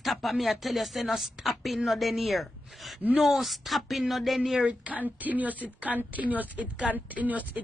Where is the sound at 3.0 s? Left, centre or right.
Right.